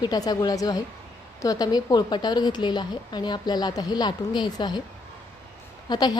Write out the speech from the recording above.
पिठाचा गोळा जो आहे तो आता मी पोळपाटावर घेतलेला आहे आणि आपल्याला आता हे लाटून घ्यायचं आहे. आता ह्या